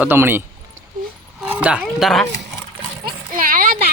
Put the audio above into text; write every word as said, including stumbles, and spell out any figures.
கொத்தமணி, இந்தா இந்தாரா. நல்லா.